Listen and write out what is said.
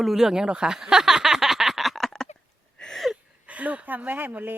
รู้เรื่องหยังดอกค่ะ ลูกทำไว้ให้หมดแล้